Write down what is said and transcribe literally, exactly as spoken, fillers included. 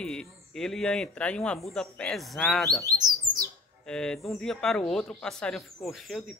Ele ia entrar em uma muda pesada. É, de um dia para o outro, o passarinho ficou cheio de